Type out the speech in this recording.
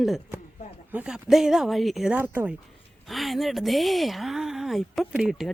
ഉണ്ട് നമുക്ക്. ദേ ഇതാ വഴി, യഥാർത്ഥ വഴി. ആ, എന്നിട്ട് ദേ ആ ഇപ്പം പിടി കിട്ടി.